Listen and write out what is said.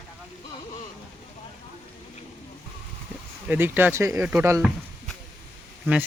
এদিকটা আছে টোটাল।